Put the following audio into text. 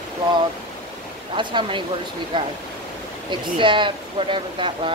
Blog. That's how many words we got. Except whatever that last.